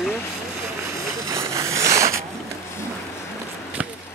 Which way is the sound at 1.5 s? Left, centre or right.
Right.